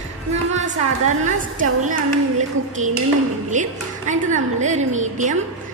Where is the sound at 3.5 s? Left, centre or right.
Right.